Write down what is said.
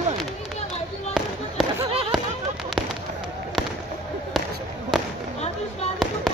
आतिशबाजी को।